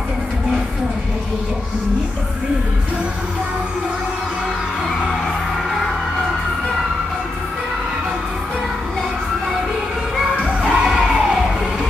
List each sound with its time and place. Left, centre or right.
10.4 s music: centre